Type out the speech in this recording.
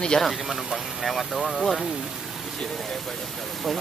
Ini jarang. Ini menumpang lewat doang. Waduh. Di sini kayak banyak.